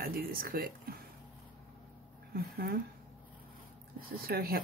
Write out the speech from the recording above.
I do this quick. This is her